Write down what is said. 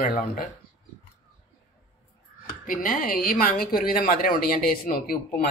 വെള്ളമുണ്ട്. പിന്നെ ഈ മാങ്ങയ്ക്ക് ഒരുവിധം മധുരമുണ്ട്. ഞാൻ ടേസ്റ്റ് നോക്കി, ഉപ്പ്.